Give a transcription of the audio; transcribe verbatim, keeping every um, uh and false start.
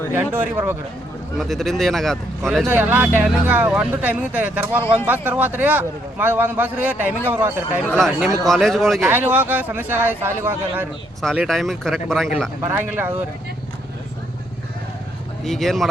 ಎಂಟುವರೆಗೆ ಬರ್ಬೇಕ್ರಿ. ಮತ್ತು ಇದರಿಂದ ಏನಾಗತ್ತೆ ಕಾಲೇಜ್? ಎಲ್ಲ ಟೈಮಿಂಗ್ ಒಂದು ಟೈಮಿಂಗ್ ತರ್ಬಾರ, ಒಂದು ಬಸ್ ತರ್ವಾತ್ರಿ, ಒಂದು ಬಸ್ ರೀ ಟೈಮಿಂಗ್ ಬರ್ವಾತ್ರಿ ಟೈಮಿಂಗ್. ಅಲ್ಲ, ನಿಮ್ಮ ಕಾಲೇಜ್ಗಳಿಗೆ? ಸಾಲಿಗೆ ಹೋಗಕ ಸಮಸ್ಯೆ ಆಗ, ಸಾಲಿಗೆ ಹೋಗಲ್ಲ ರೀ. ಸಾಲಿ ಟೈಮಿಗೆ ಕರೆಕ್ಟ್ ಬರಂಗಿಲ್ಲ. ಬರಂಗಿಲ್ಲ ಅದು ರೀ. ಈಗ ಏನು?